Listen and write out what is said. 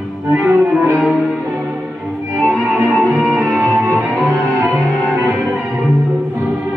(no speech)